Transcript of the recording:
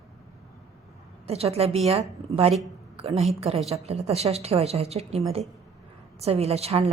त्याच्यातल्या बिया बारीक नाहीत करायच्या आपल्याला, तशाच ठेवायच्या आहेत चटणीमध्ये, चवीला छान.